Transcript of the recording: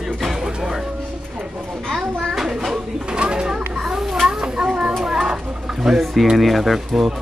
Do we see any other cool